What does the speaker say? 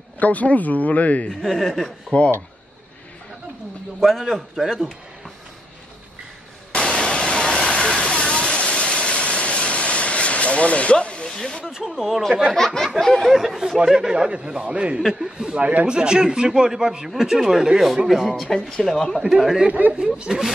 搞上肉嘞，可。关上了，转得动。走，屁股都冲落了。哇，这个压力太大嘞！都是起屁股，你把屁股都起落，那个要都不要。捡起来哇，二的。屁股。